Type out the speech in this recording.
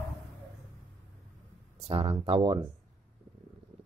Sarang tawon.